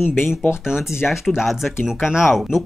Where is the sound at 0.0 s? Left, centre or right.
Left.